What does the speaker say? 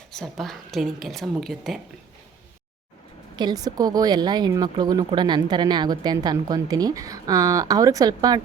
ಸ್ವಲ್ಪ ಕ್ಲೀನಿಂಗ್ ಕೆಲಸ ಮುಗಿಯುತ್ತೆ. ಕೆಲ್ಸಕ್ಕೆ ಹೋಗೋ ಎಲ್ಲ ಹೆಣ್ಮಕ್ಳಿಗೂ ಕೂಡ ನನ್ನ ಥರನೇ ಆಗುತ್ತೆ ಅಂತ ಅಂದ್ಕೊತೀನಿ. ಅವ್ರಿಗೆ ಸ್ವಲ್ಪ.